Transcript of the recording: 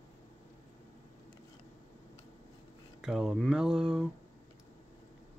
Got a LaMelo.